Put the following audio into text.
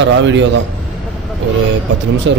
ரா video தான், ஒரு 10 நிமிஷம்.